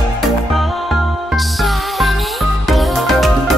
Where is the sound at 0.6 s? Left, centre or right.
Centre.